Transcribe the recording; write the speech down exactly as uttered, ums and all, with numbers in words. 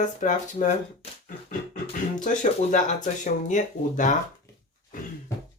Sprawdźmy, co się uda, a co się nie uda.